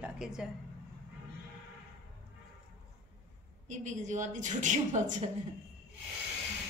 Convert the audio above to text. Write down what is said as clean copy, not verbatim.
के जाए। ये भी जो आधी छुट्टियों बच।